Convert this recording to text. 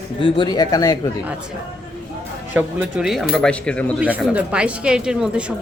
2 ভরি 1 আনা 1 রতি। আচ্ছা, সবগুলো চুড়ি আমরা 22 ক্যারেটের মধ্যে দেখালাম। সুন্দর, 22 ক্যারেটের মধ্যে সব।